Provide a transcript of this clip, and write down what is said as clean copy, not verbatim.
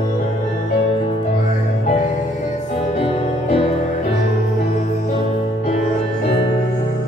I have peace no more I know.